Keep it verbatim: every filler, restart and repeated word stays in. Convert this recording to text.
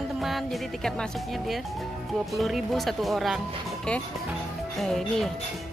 Teman, jadi tiket masuknya dia dua puluh ribu satu orang. Oke. Nah, ini.